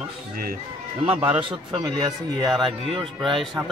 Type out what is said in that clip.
Ji. Ema 1200 family asé, yar ageyó prai 27